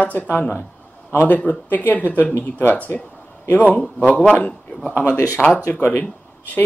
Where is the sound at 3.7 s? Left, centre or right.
Left.